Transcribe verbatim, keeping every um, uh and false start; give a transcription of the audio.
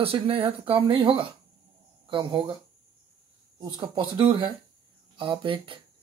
Seat नहीं है तो काम नहीं होगा, काम होगा। उसका प्रोसीड्यूर है, आप एक।